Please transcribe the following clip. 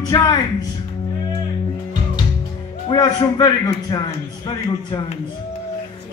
Times. We had some very good times, very good times.